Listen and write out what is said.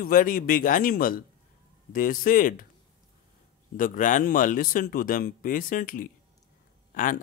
very big animal, they said. The grandma listened to them patiently and